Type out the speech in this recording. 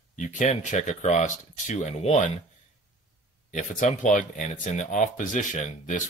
You can check across 2 and 1. If it's unplugged and it's in the off position, this